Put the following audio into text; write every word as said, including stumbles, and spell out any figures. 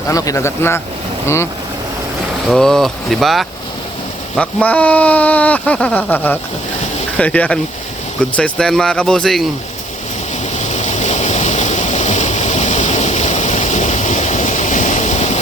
Ano, kinagat na. Hmm? Oh, di ba? Makmak! Ayan. Good size na yan mga kabusing.